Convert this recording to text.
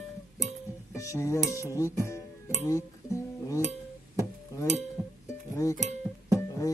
שיש ריק, ריק, ריק, ריק, ריק, ריק.